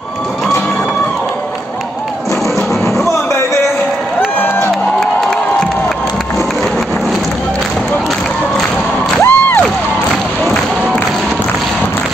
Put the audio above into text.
Come on, baby.